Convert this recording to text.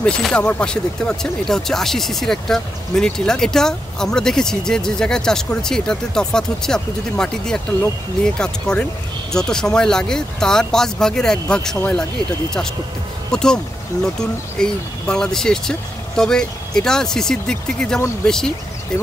মেশিনটা আমার পাশে দেখতে পাচ্ছেন, এটা হচ্ছে 80 সিসির একটা মিনি টিলার। এটা আমরা দেখেছি যে যে জায়গায় চাষ করেছি এটাতে তফাৎ হচ্ছে, আপনি যদি মাটি দিয়ে একটা লোক নিয়ে কাজ করেন যত সময় লাগে তার 5 ভাগের 1 ভাগ সময় লাগে এটা দিয়ে চাষ করতে। প্রথম নতুন এই বাংলাদেশে এসছে, তবে এটা সিসির দিক থেকে যেমন বেশি।